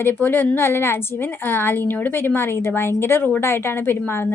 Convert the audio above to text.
പോലെ ഒന്നുമല്ല രാജീവൻ അലീനയോട് പെരുമാറിയത്. ഭയങ്കര റൂഡായിട്ടാണ് പെരുമാറുന്നത്.